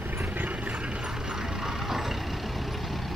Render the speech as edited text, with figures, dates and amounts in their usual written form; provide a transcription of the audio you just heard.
(no speech)